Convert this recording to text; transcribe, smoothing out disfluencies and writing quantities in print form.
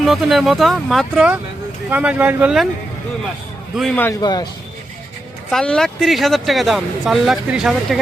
নতুনের মতো, মাত্র কয় মাস বয়স বললেন? 2 মাস। 2 মাস বয়স। 4,30,000 টাকা দাম, 4,30,000 টাকা।